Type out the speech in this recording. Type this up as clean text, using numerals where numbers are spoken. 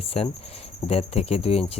1.5 থেকে 2 ইঞ্চি।